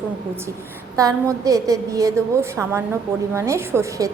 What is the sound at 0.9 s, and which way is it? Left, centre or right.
A woman's voice, centre.